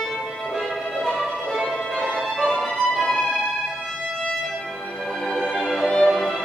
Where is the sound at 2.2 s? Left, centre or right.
Centre.